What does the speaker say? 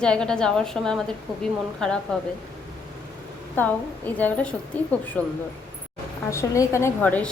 জায়গাটা যাওয়ার সময় আমাদের খুবই মন খারাপ হবে, তাও এই জায়গাটা সত্যিই খুব সুন্দর। আসলে এখানে ঘরের